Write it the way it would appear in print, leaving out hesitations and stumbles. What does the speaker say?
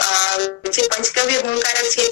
જે પંચગવ્ય ગુણકારક છે.